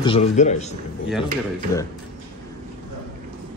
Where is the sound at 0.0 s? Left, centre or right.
Centre.